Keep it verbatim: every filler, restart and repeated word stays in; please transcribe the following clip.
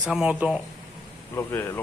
Esa moto, lo que, lo